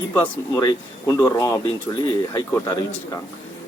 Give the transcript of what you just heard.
E pass முறை கொண்டு வர்றோம் அப்படின்னு சொல்லி ஹைகோர்ட் அறிவிச்சிருக்காங்க.